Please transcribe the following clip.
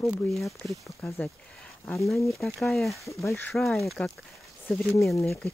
Попробую ей открыть, показать. Она не такая большая, как современные.